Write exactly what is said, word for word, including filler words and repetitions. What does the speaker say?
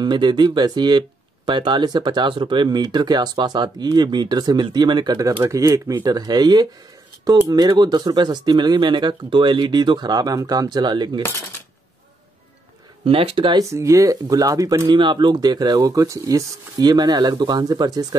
में दे दी। वैसे ये पैंतालीस से पचास रुपए मीटर के आसपास आती है, ये मीटर से मिलती है, मैंने कट कर रखी है, एक मीटर है ये, तो मेरे को दस रुपए सस्ती मिल गई। मैंने कहा दो L E D तो खराब है, हम काम चला लेंगे। नेक्स्ट गाइस, ये गुलाबी पन्नी में आप लोग देख रहे हो कुछ, इस ये मैंने अलग दुकान से परचेज कर।